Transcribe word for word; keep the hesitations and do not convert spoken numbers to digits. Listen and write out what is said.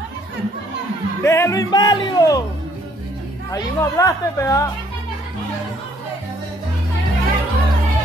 Déjelo inválido. Ahí no hablaste, ¿verdad?